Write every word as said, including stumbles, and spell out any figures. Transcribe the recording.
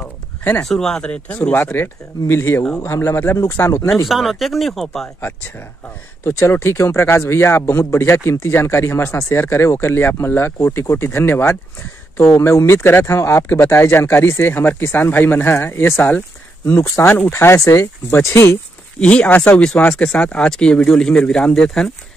है ना, शुरुआत रेट है, शुरुआत रेट मिल ही वो हमला मतलब नुकसान उतना नहीं नुकसान होते नहीं हो पाए। अच्छा, तो चलो ठीक है ओम प्रकाश भैया, आप बहुत बढ़िया कीमती जानकारी हमारे साथ शेयर करें, ओकर लिए आप मन ला कोटि कोटि धन्यवाद। तो मैं उम्मीद करत हूँ आपके बताए जानकारी से हमारे किसान भाई मन है ये साल नुकसान उठाए से बची, यही आशा विश्वास के साथ आज के ये वीडियो यही मेरे विराम देत हन।